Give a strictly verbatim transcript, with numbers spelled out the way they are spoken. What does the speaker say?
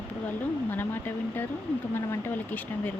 అప్పుడు వాళ్ళు మన మాట వింటారు, ఇంకా మనం అంటే వాళ్ళకి ఇష్టం.